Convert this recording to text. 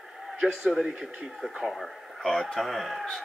Just so that he could keep the car. Hard times.